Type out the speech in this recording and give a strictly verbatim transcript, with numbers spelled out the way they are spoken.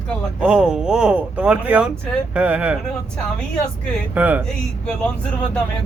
ও ও তোমার কি এখন? হ্যাঁ হ্যাঁ মনে হচ্ছে আমি আজকে হ্যাঁ। এই লঞ্চের মধ্যে আমি।